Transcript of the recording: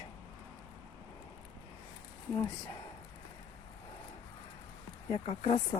Ось. Яка краса.